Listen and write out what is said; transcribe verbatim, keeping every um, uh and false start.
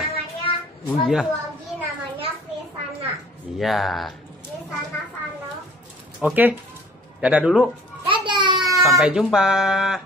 Namanya Oh iya. Lagi namanya Visana. Iya. Visana Sano. Oke. Dadah dulu. Dadah. Sampai jumpa.